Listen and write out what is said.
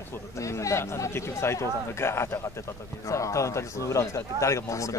そうだったけどさ、結局斉藤さんがガーッて上がってた時にさ、カウンターでその裏を使って誰が守るんだ。